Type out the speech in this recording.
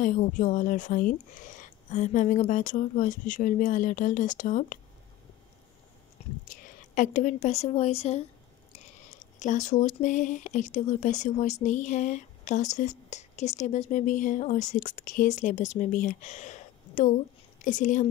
I hope you all are fine. I am having a bad throat, voice which will be a little disturbed. Active and passive voice है, class fourth में है, active और passive voice नहीं है, class fifth के syllabus में भी है और सिक्स्थ के सिलेबस में भी है, तो इसीलिए हम।